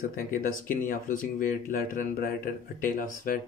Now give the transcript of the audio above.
सकते हैं कि the skinny of losing weight, lighter and brighter, a tale of sweat.